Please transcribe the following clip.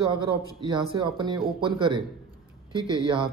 अगर यहाँ से अपन ये ओपन करें, ठीक है, यहाँ।